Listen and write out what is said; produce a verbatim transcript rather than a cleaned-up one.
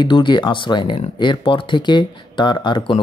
দুর্গে আশ্রয় নেন। এরপর থেকে তার আর কোনো